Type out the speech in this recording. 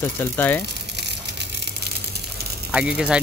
तो चलता है। आगे के साइड।